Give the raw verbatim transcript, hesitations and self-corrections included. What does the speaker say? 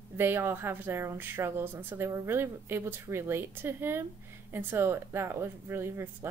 They all have their own struggles, and so they were really able to relate to him, and so that was really reflective.